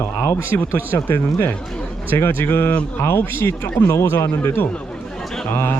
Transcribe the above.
9시부터 시작됐는데 제가 지금 9시 조금 넘어서 왔는데도.